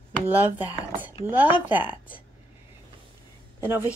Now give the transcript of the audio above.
Love that. Love that. Then over